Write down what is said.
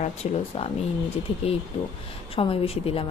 ছিল, সো আমি নিজে থেকেই একটু সময় বেশি দিলাম।